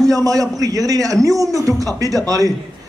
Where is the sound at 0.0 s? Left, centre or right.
Right.